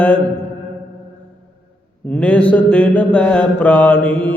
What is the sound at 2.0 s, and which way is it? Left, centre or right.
Mantra, centre.